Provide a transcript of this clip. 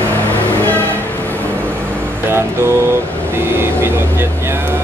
Dan untuk di pilot jetnya.